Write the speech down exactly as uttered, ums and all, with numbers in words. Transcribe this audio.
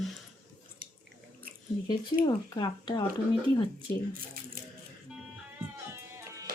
দেখেছো, কাপটা অটোমেটিক হচ্ছে।